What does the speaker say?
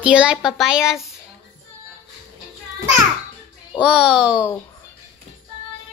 Do you like papayas? Whoa.